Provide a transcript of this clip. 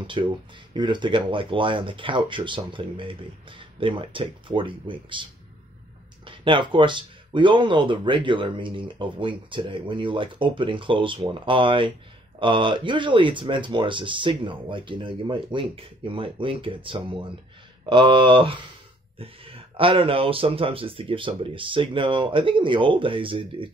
To, even if they're going to like lie on the couch or something, maybe they might take 40 winks. Now, of course, we all know the regular meaning of wink today. When you like open and close one eye, usually it's meant more as a signal, like, you know, you might wink at someone. I don't know. Sometimes it's to give somebody a signal. I think in the old days, it